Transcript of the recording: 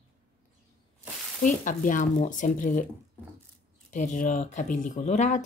Qui abbiamo sempre per capelli colorati.